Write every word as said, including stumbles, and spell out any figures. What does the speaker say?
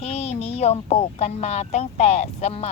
ที่นิยมปลูกกันมาตั้งแต่สมัย